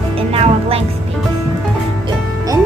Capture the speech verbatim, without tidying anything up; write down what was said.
And now a blank space. In